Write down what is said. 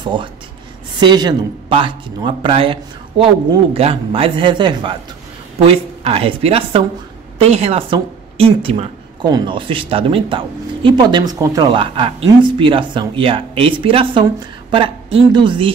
Forte, seja num parque, numa praia ou algum lugar mais reservado, pois a respiração tem relação íntima com o nosso estado mental e podemos controlar a inspiração e a expiração para induzir.